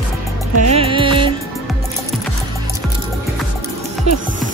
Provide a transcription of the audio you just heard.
Hey. Sus.